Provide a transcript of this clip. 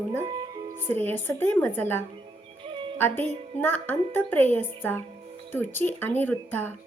श्रेयस दे मजला. आदी ना अंत प्रेयसचा तुची अनिरुद्धा.